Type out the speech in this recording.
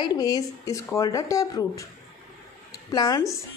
Sideways is called a taproot. Plants.